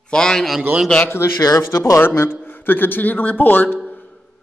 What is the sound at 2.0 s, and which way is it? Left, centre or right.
A man's voice, left.